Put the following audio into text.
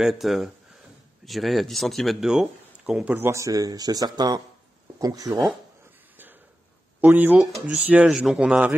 Être, je dirais, 10 cm de haut, comme on peut le voir chez certains concurrents. Au niveau du siège, donc on a un